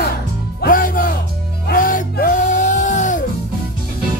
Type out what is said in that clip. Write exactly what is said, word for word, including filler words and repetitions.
Wiper! Wiper!